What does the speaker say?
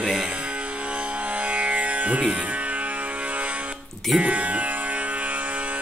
ನೋಡಿ, ದೇವರು.